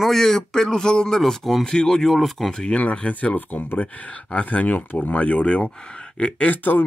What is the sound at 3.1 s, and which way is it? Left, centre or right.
Speech, left.